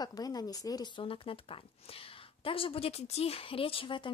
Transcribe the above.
Как вы нанесли рисунок на ткань. Также будет идти речь в этом